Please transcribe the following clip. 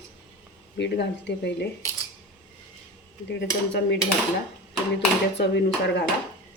मीठ घालते पहिले. 1.5 चमचा मीठ घातला, तुम्ही तुमच्या चवीनुसार घाला.